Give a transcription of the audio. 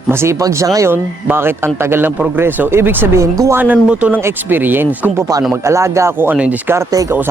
Masipag siya ngayon, bakit ang tagal ng progreso? Ibig sabihin, guwanan mo to ng experience. Kung paano mag-alaga, kung ano yung diskarte,